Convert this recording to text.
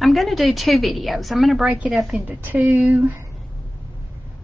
I'm going to do two videos. I'm going to break it up into two.